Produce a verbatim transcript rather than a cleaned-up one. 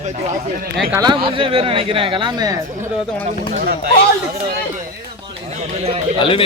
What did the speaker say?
என் கலாம் மூஞ்சே பேர் நினைக்கிறேன். கலாமே சுந்தர பார்த்தா உனக்கு மூஞ்சி. அலுமினி.